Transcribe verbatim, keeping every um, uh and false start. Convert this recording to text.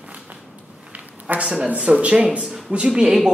Excellent. So James, would you be able